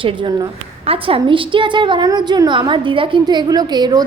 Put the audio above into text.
জন্য। আচ্ছা, মিষ্টি আচার বানানোর জন্য আমার দিদা কিন্তু এগুলোকে রোদ।